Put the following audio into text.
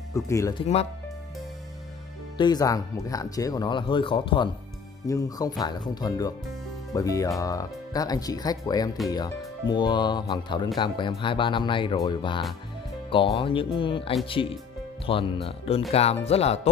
Cực kỳ là thích mắt. Tuy rằng một cái hạn chế của nó là hơi khó thuần, nhưng không phải là không thuần được. Bởi vì các anh chị khách của em thì mua hoàng thảo đơn cam của em 2-3 năm nay rồi, và có những anh chị thuần đơn cam rất là tốt.